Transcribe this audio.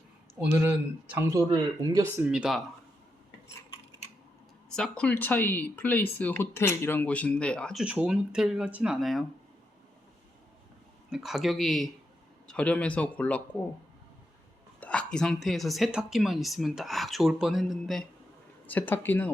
오늘은 장소를 옮겼습니다. 사쿨차이 플레이스 호텔이란 곳인데 아주 좋은 호텔 같진 않아요. 가격이 저렴해서 골랐고 딱 이 상태에서 세탁기만 있으면 딱 좋을 뻔했는데 세탁기는.